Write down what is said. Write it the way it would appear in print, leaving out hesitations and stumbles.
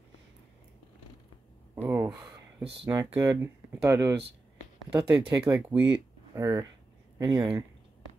Oh, this is not good. I thought they'd take like wheat or anything.